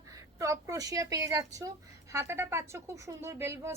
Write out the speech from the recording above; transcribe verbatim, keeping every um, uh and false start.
Top ক্রোশিয়া পেয়ে যাচ্ছ। হাতাটা পাচ্ছ খুব সুন্দর বেল।